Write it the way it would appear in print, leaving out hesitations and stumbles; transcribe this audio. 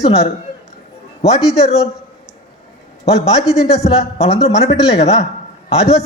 చేస్తున్నారు. What is their role? వాళ్ళ బాధ్యత ఏంటి అసలు? వాళ్ళందరూ మన బిడ్డలే కదా. ఆదివాసీ.